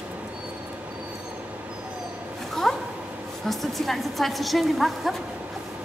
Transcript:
Komm, hast du jetzt die ganze Zeit so schön gemacht? Komm.